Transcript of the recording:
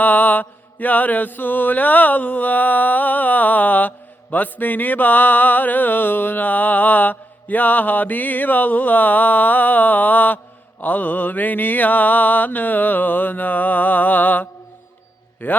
Ya Resulallah, bas beni bağrına, ya Habiballah, al beni yanına. Ya.